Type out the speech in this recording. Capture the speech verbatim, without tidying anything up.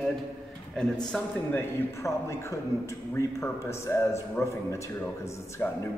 And it's something that you probably couldn't repurpose as roofing material because it's got numerous